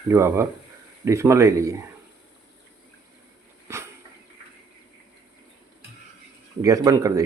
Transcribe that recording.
જો હવે ડીશમાં લઈ લઈએ. ગેસ બંધ કરી દઈશું.